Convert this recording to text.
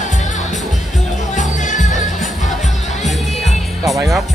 ต่อไปครับ